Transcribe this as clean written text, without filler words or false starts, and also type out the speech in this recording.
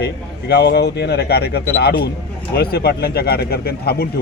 की गावागावात येणाऱ्या कार्यकर्त्याला अडवून वळसे पाटलांच्या कार्यकर्त्यांनी थांबून ठेवलं.